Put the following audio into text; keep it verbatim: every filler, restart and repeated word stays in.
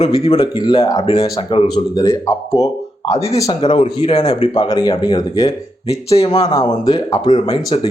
விதிவிலக்கு இல்லை அப்படின்னு சங்கர் அவர்கள் சொல்லியிருந்தாரு. அப்போது அதிதி சங்கரை ஒரு ஹீரோயினை எப்படி பார்க்குறீங்க அப்படிங்கிறதுக்கு, நிச்சயமாக நான் வந்து அப்படி ஒரு மைண்ட் செட்.